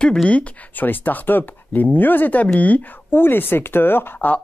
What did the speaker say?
publics sur les startups les mieux établies ou les secteurs à